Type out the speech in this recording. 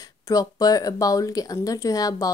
Proper bowl के अंदर जो है।